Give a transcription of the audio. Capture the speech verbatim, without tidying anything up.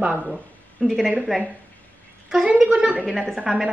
Bago. Hindi ka nag-reply. Kasi hindi ko na Lagyan natin sa camera.